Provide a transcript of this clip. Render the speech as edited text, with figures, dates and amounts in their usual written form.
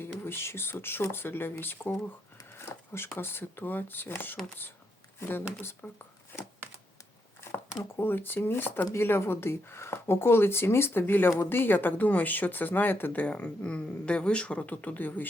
Вищий суд. Що це для військових? Важка ситуація. Що це? Де небезпека? Околиці міста біля води. Околиці міста біля води, я так думаю, що це, знаєте, де Вишгород, то туди вище.